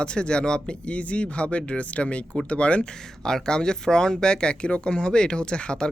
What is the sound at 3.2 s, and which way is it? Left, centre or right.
Speech, centre.